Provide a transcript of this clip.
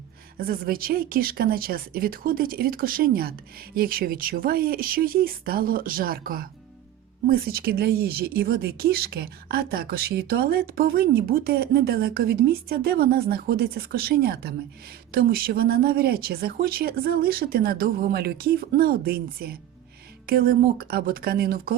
Зазвичай кішка на час відходить від кошенят, якщо відчуває, що їй стало жарко. Мисочки для їжі і води кішки, а також її туалет повинні бути недалеко від місця, де вона знаходиться з кошенятами, тому що вона навряд чи захоче залишити надовго малюків наодинці. Килимок або тканину в